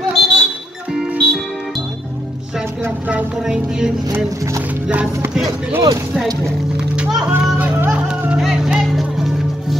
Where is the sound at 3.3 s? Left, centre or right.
Centre.